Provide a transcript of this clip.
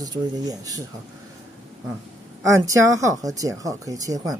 做一个演示哈，按加号和减号可以切换。